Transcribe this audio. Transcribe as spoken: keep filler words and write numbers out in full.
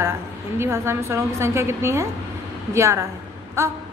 है। हिंदी भाषा में स्वरों की संख्या कितनी है? ग्यारह है। अ।